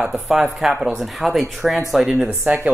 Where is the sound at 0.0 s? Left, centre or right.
Centre.